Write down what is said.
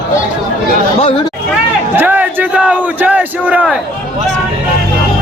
Jai Jijau, Jai Shivray.